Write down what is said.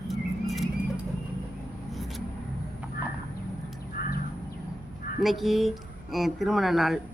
இன்னைக்கு திருமண நாள்.